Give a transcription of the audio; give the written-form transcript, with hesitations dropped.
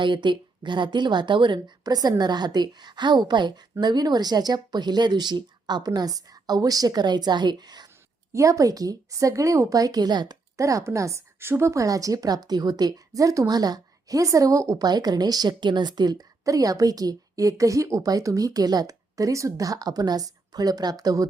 येते. घरातील वातावरण प्रसन्न राहते. हा उपाय नवीन वर्षाच्या पहिल्या दिवशी आपणास अवश्य करायचा आहे. यापैकी सगळे उपाय केलात तर आपणास शुभ फळाची प्राप्ती होते. जर तुम्हाला हे सर्व उपाय करणे शक्य नसतील तर यापैकी एकही उपाय तुम्ही केलात तरीसुद्धा आपणास फळ प्राप्त होते.